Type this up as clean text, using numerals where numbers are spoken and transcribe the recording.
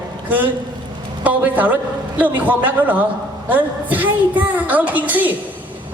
คือโตเป็นสาวแล้วเริ่มมีความรักแล้วเหรอฮะ ใช่จ้า เอาจริงสิ